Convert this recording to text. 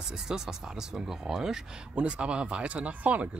Was ist das? Was war das für ein Geräusch? Und ist aber weiter nach vorne gelaufen.